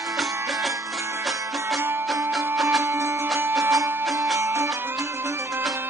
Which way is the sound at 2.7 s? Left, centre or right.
Right.